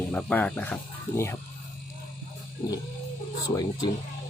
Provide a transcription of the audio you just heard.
มากๆนะครับ นี่ครับ นี่ สวยจริงๆ